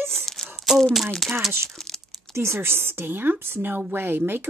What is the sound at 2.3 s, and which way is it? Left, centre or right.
A woman's voice, right.